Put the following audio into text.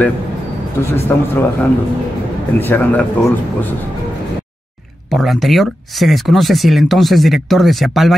Entonces estamos trabajando en echar a andar todos los pozos. Por lo anterior, se desconoce si el entonces director de SIAPAL